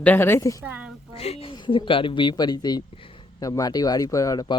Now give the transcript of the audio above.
ડરે કાળી ભી પડી જઈ માટી વાળી પર.